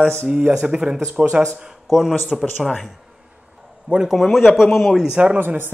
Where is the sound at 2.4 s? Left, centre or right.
Centre.